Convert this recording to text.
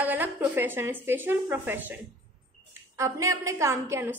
अलग profession, special profession, अपने अपने काम के अनुसार।